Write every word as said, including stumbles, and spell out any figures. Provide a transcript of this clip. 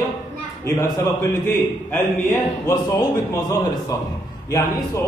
يبقى بسبب قلة إيه؟ المياه وصعوبة مظاهر السطح. يعني إيه صعوبة؟